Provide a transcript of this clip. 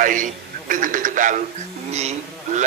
Yi dëgg-dëgg daal nii la.